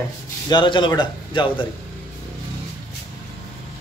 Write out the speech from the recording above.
जा रहा, चलो बेटा जाओ उधर ही।